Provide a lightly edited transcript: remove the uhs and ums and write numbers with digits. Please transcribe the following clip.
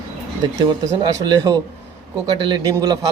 দেখতে পারতেছেন আসলে ও কোকাটেলের ডিমগুলো।